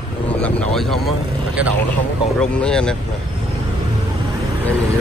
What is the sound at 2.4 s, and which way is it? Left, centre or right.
Speech, centre.